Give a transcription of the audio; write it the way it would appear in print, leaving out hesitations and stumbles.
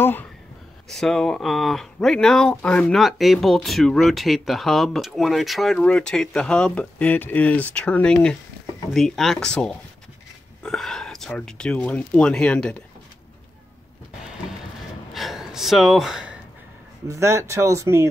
So right now I'm not able to rotate the hub. When I try to rotate the hub, it is turning the axle. It's hard to do one-handed. So that tells me